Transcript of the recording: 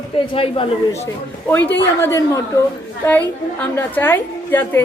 চাই ভালোবেসে, ওইটাই আমাদের মটো। তাই আমরা চাই যাতে।